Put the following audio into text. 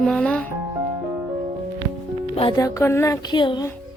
માના બાધા કરી નાખી હવે.